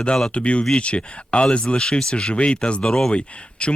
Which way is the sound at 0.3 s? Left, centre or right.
Left.